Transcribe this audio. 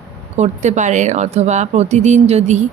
করতে পারেন অথবা প্রতিদিন যদি।